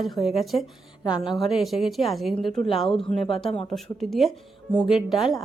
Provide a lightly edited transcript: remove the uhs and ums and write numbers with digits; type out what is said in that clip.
হয়ে গেছে, রান্নাঘরে এসে গেছি। আজকে কিন্তু একটু লাউ, ধনে পাতা, মটরশুঁটি দিয়ে মুগের ডাল।